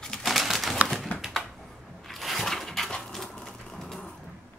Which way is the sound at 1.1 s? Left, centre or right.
Left.